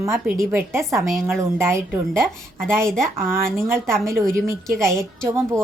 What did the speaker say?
പിടിപെട്ട സമയങ്ങൾ ഉണ്ടായിട്ടുണ്ട്. അതായത് നിങ്ങൾ തമ്മിൽ ഒരുമിക്കുക, ഏറ്റവും.